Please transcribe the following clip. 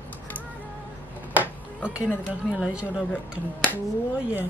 OK អ្នកទាំងអស់គ្នាឥឡូវចូលដល់វគ្គ contour។ Yeah.